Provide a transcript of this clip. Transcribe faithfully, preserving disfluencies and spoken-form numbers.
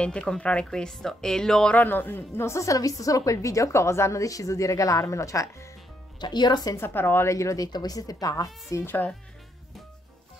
Comprare questo e loro non, non so se hanno visto solo quel video o cosa, hanno deciso di regalarmelo, cioè, cioè io ero senza parole, gliel'ho detto, voi siete pazzi, cioè.